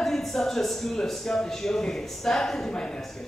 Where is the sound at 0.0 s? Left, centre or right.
Centre.